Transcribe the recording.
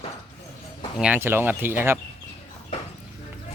งานฉลองอัฐินะครับ